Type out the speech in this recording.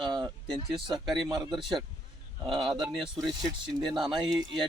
त्यांचे सहकारी मार्गदर्शक आदरणीय सुरेश शेठ शिंदे नानाही या.